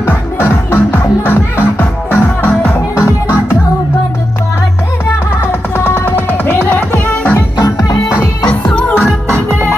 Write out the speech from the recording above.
मेरा जोबन पाट रहा जावे। मेरे देख के तेरी सूरत ने।